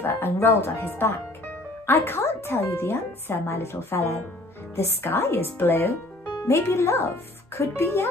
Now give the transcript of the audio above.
And rolled on his back. I can't tell you the answer, my little fellow. The sky is blue. Maybe love could be yellow.